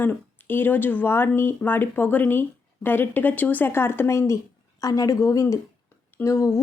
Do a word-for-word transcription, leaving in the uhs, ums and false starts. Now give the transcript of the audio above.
ఈరోజు వాడిని, వాడి పొగరుని డైరెక్ట్గా చూశాక అర్థమైంది అన్నాడు గోవింద్. నువ్వు.